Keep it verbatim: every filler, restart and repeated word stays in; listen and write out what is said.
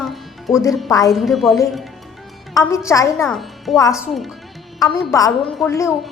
ওদের পায়ে ধরে বলে, আমি চাই না ও আসুক, আমি বারণ করলেও।